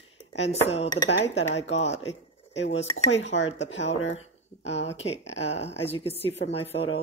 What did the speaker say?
And so the bag that I got, it was quite hard, the powder, as you can see from my photo.